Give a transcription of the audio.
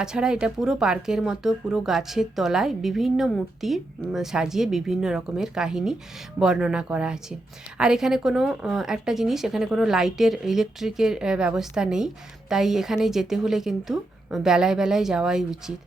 তাছাড়া এটা পুরো পার্কের মতো, পুরো গাছের তলায় বিভিন্ন মূর্তি সাজিয়ে বিভিন্ন রকমের কাহিনী বর্ণনা করা আছে। আর এখানে কোনো একটা জিনিস, এখানে কোনো লাইটের ইলেকট্রিকের ব্যবস্থা নেই, তাই এখানে যেতে হলে কিন্তু বেলায় বেলায় যাওয়াই উচিত।